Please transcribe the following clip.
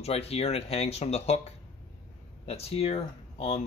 Right here, and it hangs from the hook that's here on